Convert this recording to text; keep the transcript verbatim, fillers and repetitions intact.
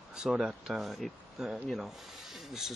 so that uh, it uh, you know this.